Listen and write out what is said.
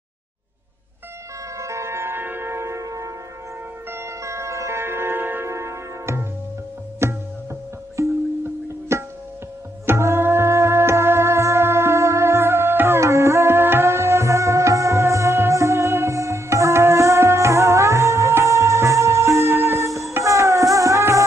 (no speech)